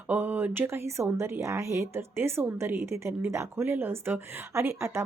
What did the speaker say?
जे काही सौंदर्य आहे तर ते सौंदर्य इथे त्यांनी दाखवलेलं असतं. आणि आता.